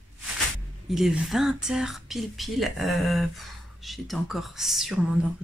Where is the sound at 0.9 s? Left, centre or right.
Centre.